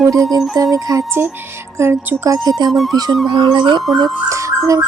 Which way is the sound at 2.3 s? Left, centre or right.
Right.